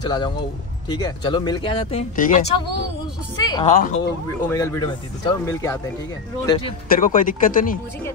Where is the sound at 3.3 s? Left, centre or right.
Centre.